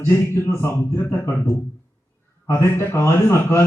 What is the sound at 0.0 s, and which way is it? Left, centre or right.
Mantra, left.